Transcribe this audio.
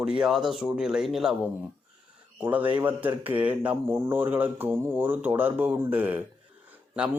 முடியாத சூழ்நிலை நிலவும். குலதெய்வத்திற்கு நம் முன்னோர்களுக்கும் ஒரு தொடர்பு உண்டு. நம்